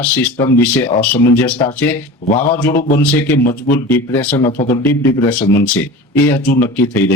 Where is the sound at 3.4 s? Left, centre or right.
Left.